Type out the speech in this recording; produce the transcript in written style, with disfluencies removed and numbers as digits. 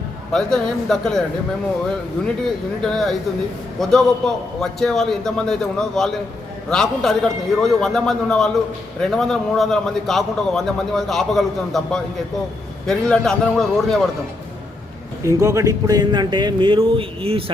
ఫలితం ఏం దక్కలేదండి. మేము యూనిట్ అనేది అవుతుంది. కొద్దిగా గొప్ప వచ్చే వాళ్ళు ఎంతమంది అయితే ఉన్నారో వాళ్ళు రాకుండా అరికడుతుంది. ఈరోజు 100 మంది ఉన్న వాళ్ళు 200 300 మంది కాకుండా ఒక 100 మంది వరకు ఆపగలుగుతున్నాం తప్ప ఇంకా ఎక్కువ పెరిగిందంటే అందరం కూడా రోడ్డు మీద పడతాం. ఇంకొకటి ఇప్పుడు ఏంటంటే మీరు ఈ